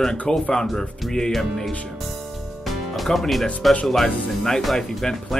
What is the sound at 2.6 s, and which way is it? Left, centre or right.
Music, centre.